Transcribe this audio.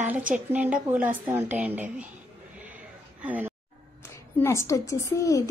చాలా చెట్టు నిండా పూలు వస్తూ ఉంటాయండి అవి. అదే నెక్స్ట్ వచ్చేసి.